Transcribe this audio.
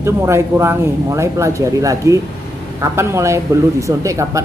Itu mulai kurangi, mulai pelajari lagi kapan mulai perlu disuntik, kapan.